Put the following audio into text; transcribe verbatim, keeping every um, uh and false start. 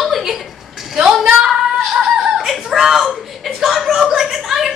It. No, no! It's rogue! It's gone rogue like this iron.